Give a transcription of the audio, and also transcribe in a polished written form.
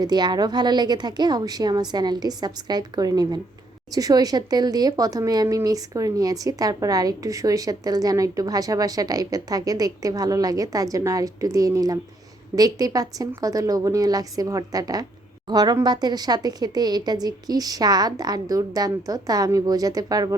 যদি আরও ভালো লেগে থাকে অবশ্যই আমার চ্যানেলটি সাবস্ক্রাইব করে নেবেন। কিছু সরিষার তেল দিয়ে প্রথমে আমি মিক্স করে নিয়েছি, তারপর আরেকটু সরিষার তেল যেন একটু ভাসা ভাসা টাইপের থাকে, দেখতে ভালো লাগে, তার জন্য আরেকটু দিয়ে নিলাম। দেখতেই পাচ্ছেন কত লোভনীয় লাগছে ভর্তাটা। গরম ভাতের সাথে খেতে এটা যে কি স্বাদ আর দুর্দান্ত তা আমি বোঝাতে পারবো।